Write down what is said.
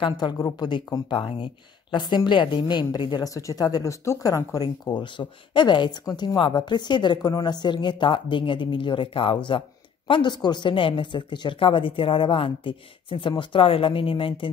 Accanto al gruppo dei compagni. L'assemblea dei membri della società dello stucco era ancora in corso e Weitz continuava a presiedere con una serenità degna di migliore causa. Quando scorse Nemesis che cercava di tirare avanti senza mostrare la minima